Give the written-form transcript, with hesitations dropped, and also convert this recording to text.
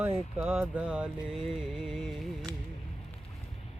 কাদালে।